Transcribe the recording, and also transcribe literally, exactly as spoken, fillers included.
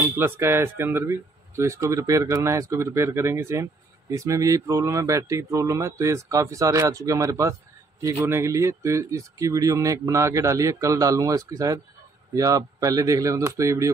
One plus का है इसके अंदर भी, तो इसको भी रिपेयर करना है, इसको भी रिपेयर करेंगे सेम। इसमें भी यही प्रॉब्लम है, बैटरी की प्रॉब्लम है। तो ये काफ़ी सारे आ चुके हैं हमारे पास ठीक होने के लिए। तो इसकी वीडियो हमने एक बना के डाली है, कल डालूंगा इसकी शायद, या पहले देख लेना दोस्तों ये वीडियो।